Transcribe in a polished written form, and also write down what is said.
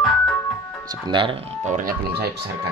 Sebentar, powernya belum saya besarkan.